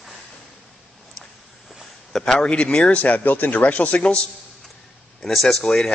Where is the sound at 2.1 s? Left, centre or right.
Centre.